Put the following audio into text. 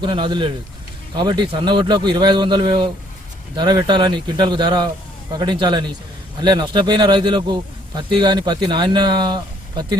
నాదులు లేడు. కాబట్టి సన్న వడ్లకు 2500 ధర పెట్టాలని, క్వింటల్కు ధర ప్రకటించాలని, అట్లే నష్టపోయిన రైతులకు పత్తి కానీ పత్తి నాణ్య పత్తిని.